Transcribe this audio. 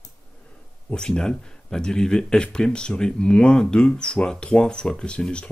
Au final, la dérivée f' serait moins 2 fois 3 fois cosinus